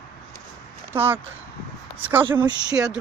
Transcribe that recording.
Так, скажемо щедро.